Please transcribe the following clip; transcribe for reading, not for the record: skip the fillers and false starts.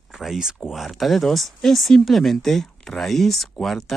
Raíz cuarta de 2 es simplemente raíz cuarta.